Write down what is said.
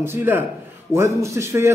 مسيلة. وهذه المستشفيات.